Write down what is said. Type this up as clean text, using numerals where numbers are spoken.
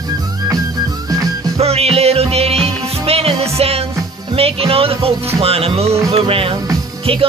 Pretty little ditty, spinning the sounds, making all the folks wanna move around. Kick.